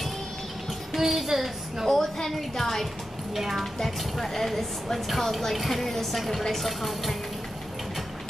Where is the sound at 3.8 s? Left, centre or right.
Centre.